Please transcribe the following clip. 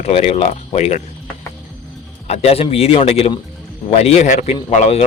വരെയുള്ള വഴികൾ. അത്യാവശ്യം വീതിയുണ്ടെങ്കിലും വലിയ ഹെയർപിൻ വളവുകൾ.